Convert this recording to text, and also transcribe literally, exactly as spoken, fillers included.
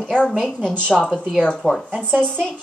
Air maintenance shop at the airport and says Saint